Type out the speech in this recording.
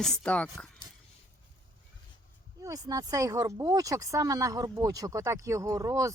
Ось так. І ось на цей горбочок, саме на горбочок, отак його.